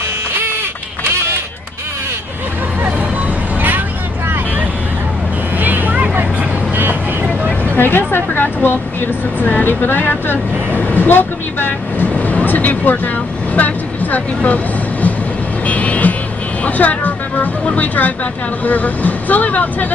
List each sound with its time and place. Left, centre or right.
1.0 s run: right
5.6 s vehicle: right
7.7 s speech: left
14.1 s speech: left
15.6 s vehicle: left
17.7 s speech: left